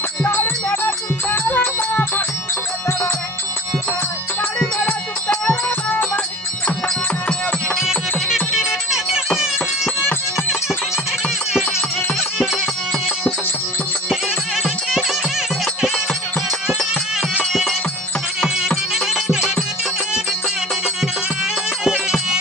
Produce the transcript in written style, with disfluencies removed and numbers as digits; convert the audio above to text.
காடு மேட சுத்தலாமா மனுஷி கேட்டவரே, காடு மேட சுத்தலாமா மனுஷி கேட்டவரே.